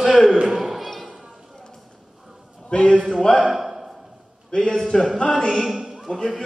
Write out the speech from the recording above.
To? B is to what? B is to honey. We'll give you